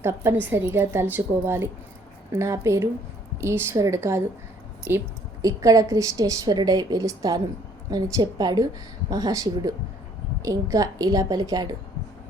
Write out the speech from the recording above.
తప్పనిసరిగా తలుచుకోవాలి. నా పేరు ఈశ్వరుడు కాదు, ఇక్కడ కృష్ణేశ్వరుడై వెలుస్తాను అని చెప్పాడు మహాశివుడు. ఇంకా ఇలా పలికాడు.